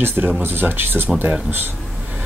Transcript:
Dramas dos artistas modernos.